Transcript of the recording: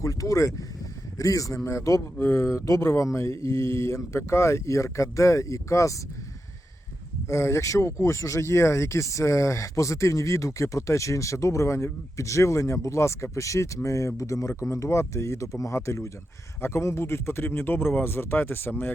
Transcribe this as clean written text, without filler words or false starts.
Культури різними добривами, і НПК, і РКД, і КАС. Якщо у когось вже є якісь позитивні відгуки про те чи інше добрива, підживлення, будь ласка, пишіть, ми будемо рекомендувати і допомагати людям. А кому будуть потрібні добрива, звертайтеся, ми.